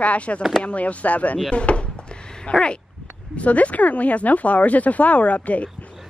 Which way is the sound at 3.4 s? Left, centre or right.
Left.